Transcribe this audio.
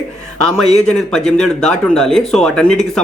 ఆ అమ్మాయి ఏజ్ అనేది 18 ఏళ్ళు దాటి ఉండాలి. సో వాటన్నిటికి.